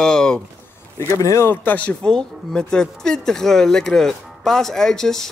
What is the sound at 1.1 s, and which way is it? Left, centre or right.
Speech, left.